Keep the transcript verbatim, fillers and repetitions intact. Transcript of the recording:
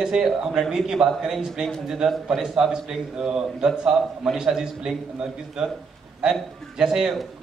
जैसे हम रणवीर की बात करें, is playing Sanjay Dutt, Paresh साहब is playing Dutt साहब, Manisha ji is playing Nargis Dutt, and जैसे।